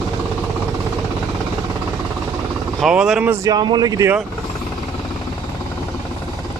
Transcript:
Havalarımız yağmurlu gidiyor.